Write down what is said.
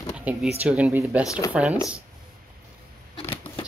I think these two are going to be the best of friends.